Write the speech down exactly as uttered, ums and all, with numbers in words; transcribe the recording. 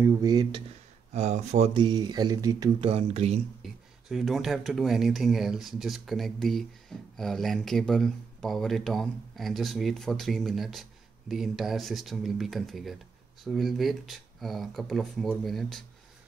You wait uh, for the L E D to turn green. So you don't have to do anything else. Just connect the uh, LAN cable, power it on, and just wait for three minutes. The entire system will be configured. So we'll wait a couple of more minutes.